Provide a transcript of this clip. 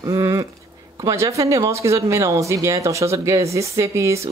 Koumadir, fer enn demars ki zot melanz li bien, atansion zot gagn zis zepis.